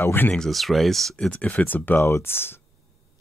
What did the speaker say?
Winning this race. If it's about